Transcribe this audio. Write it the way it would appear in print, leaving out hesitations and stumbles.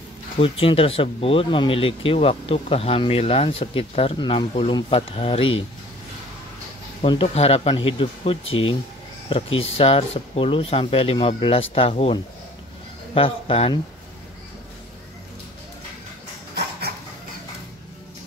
Kucing tersebut memiliki waktu kehamilan sekitar 64 hari. Untuk harapan hidup kucing berkisar 10-15 tahun. Bahkan.